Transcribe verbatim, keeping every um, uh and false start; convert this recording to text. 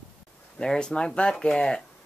There's my bucket.